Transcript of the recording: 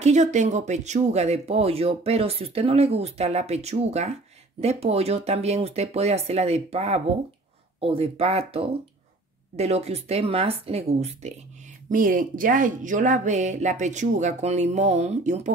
Aquí yo tengo pechuga de pollo, pero si usted no le gusta la pechuga de pollo, también usted puede hacerla de pavo o de pato, de lo que usted más le guste. Miren, ya yo lavé la pechuga con limón y un poco.